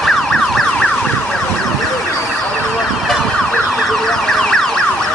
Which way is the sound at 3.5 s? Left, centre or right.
Centre.